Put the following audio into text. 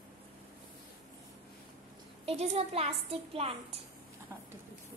It is a plastic plant. Artificial.